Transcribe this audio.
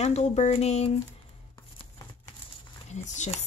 Candle burning. And it's just